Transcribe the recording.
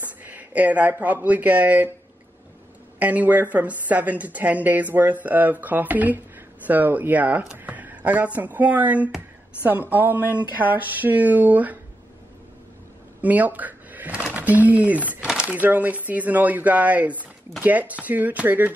And I probably get anywhere from 7 to 10 days worth of coffee. So yeah, I got some corn, some almond cashew milk. These are only seasonal, you guys. Get to Trader